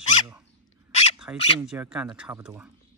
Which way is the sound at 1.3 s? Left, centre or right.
Centre.